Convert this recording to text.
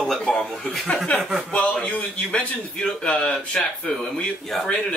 Lip balm, Luke. Well, you mentioned Shaq Fu, and we created